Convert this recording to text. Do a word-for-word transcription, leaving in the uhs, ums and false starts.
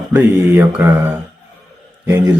ఈ యొక్క ఏంజిల్.